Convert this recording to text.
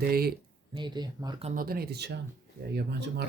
Neydi? Markanın adı neydi Çağan? Ya yabancı marka.